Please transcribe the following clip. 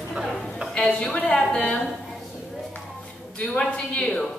As you would have them do unto you.